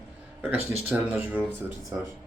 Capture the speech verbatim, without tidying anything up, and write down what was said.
Jakaś nieszczelność w rurce czy coś.